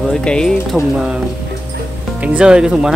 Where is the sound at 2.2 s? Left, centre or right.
Centre.